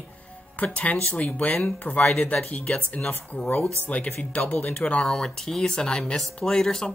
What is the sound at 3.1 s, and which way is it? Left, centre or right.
Speech, left.